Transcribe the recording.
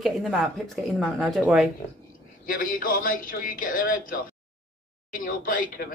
Getting them out. Pip's getting them out now, don't worry. Yeah, but you got to make sure you get their heads off. You'll break them.